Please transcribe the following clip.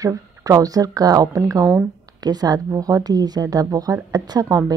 Trouser का open gown के साथ बहुत ही ज़्यादा बहुत अच्छा कॉम्बिनेशन।